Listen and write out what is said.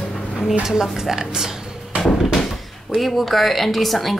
We need to lock that. We will go and do something